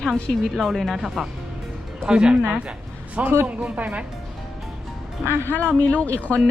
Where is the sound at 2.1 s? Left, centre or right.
Right.